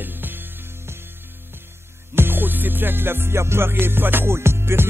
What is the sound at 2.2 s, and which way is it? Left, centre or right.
Music, right.